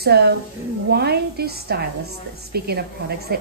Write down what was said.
So why do stylists, speaking of products, they